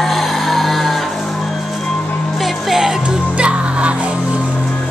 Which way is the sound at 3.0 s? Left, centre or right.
Right.